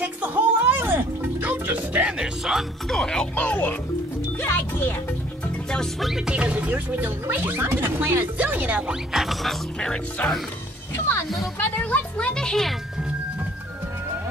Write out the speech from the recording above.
Takes the whole island. Don't just stand there, son. Go help Moa. Good idea. Those sweet potatoes of yours were delicious. I'm gonna plant a zillion of them. That's the spirit, son. Come on, little brother, let's lend a hand.